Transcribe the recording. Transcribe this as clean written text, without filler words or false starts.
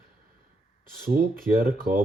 Cukierkowy.